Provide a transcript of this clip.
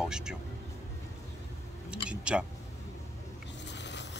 오십시오. 진짜.